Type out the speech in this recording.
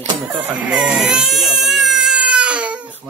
בתוך, אני לא מכיר, אבל.